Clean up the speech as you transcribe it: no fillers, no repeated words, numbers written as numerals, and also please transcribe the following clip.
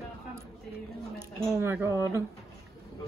Oh my god.